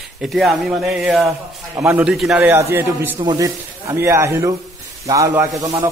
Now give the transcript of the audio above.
এতিয়া আমি মানে এয়া আমাৰ নদীৰ কিনাৰে আজি এইটো বিষ্ণু মন্দিৰত আমি আহিলো গাঁৱৰ ল'ৰা কেইজনমানক।